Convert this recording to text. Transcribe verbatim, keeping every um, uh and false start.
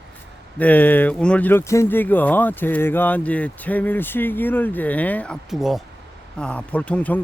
네, 오늘 이렇게 이제 그 제가 이제 채밀 시기를 이제 앞두고 아, 벌통.